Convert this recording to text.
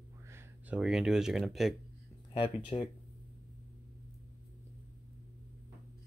So what you're gonna do is you're gonna pick Happy Chick.